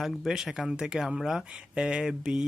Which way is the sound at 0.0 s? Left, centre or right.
Centre.